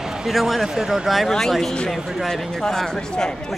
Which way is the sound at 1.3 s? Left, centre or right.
Centre.